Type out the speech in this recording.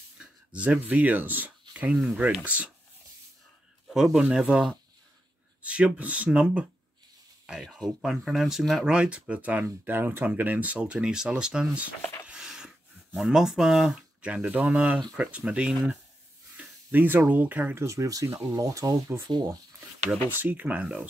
Zev Veers, Kane Griggs, Quebo Neva, Sub Snub. I hope I'm pronouncing that right, but I doubt I'm going to insult any Sullustans. Mon Mothma, Jan Dodonna, Crix Madine. These are all characters we have seen a lot of before. Rebel Sea Commando.